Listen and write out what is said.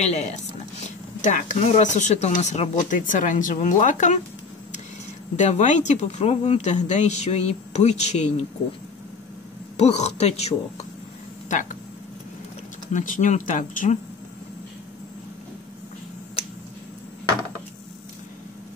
Прелестно. Так, ну раз уж это у нас работает с оранжевым лаком, давайте попробуем тогда еще и печеньку. Пыхтачок. Так, начнем также.